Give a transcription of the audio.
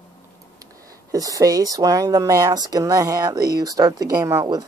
His face wearing the mask and the hat that you start the game out with.